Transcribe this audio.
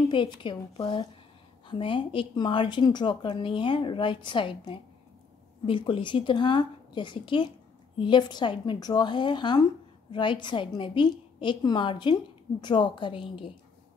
Page के ऊपर हमें एक मार्जिन ड्रॉ करनी है राइट साइड में, बिल्कुल इसी तरह जैसे कि लेफ़्ट साइड में ड्रॉ है, हम राइट साइड में भी एक मार्जिन ड्रॉ करेंगे।